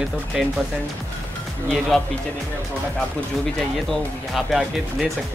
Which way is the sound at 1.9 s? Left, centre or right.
Centre.